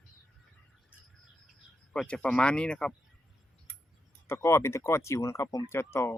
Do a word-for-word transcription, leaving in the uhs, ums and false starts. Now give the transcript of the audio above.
ก็จะประมาณนี้นะครับ ตะกร้อเป็นตะกร้อจิ๋วนะครับ ผมจะต่อ